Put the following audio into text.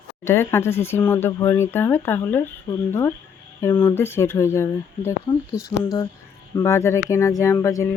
এটাকে কাঁচা শিশির মধ্যে ভরে নিতে হবে, তাহলে সুন্দর এর মধ্যে সেট হয়ে যাবে। দেখুন কি সুন্দর বাজারে কেনা জ্যাম বা জেলির।